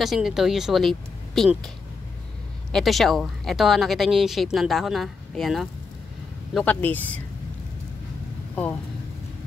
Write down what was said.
Kasi nito usually pink. Ito siya oh. Ito ha, nakita niyo yung shape ng dahon ha. Ayan oh. Look at this. Oh.